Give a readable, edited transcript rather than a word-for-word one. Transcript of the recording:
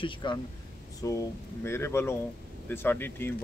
کوشش کرن۔ سو میرے ولوں تے ساڈی ٹیم۔